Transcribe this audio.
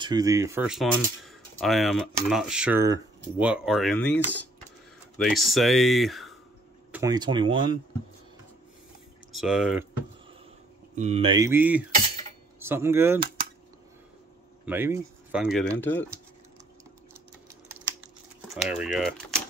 To the first one. I am not sure what are in these. They say 2021. So maybe something good. Maybe if I can get into it. There we go.